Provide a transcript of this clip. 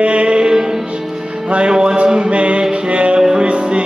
I want to make everything.